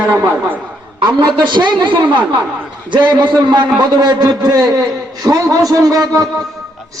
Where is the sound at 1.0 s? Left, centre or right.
Right.